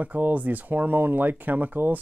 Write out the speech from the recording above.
These hormone-like chemicals.